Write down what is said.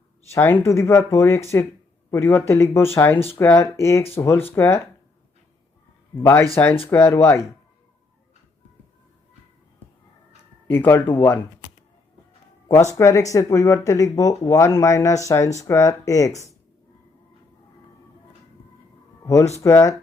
Sine to the power four এক্সের পরিবর্তে লিখব sine square x whole square by sine square y equal to one. Cos square এক্সের পরিবর্তে লিখব one minus sine square x whole square।